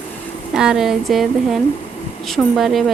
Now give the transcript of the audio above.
আর এই যে দেখেন সোমবারে।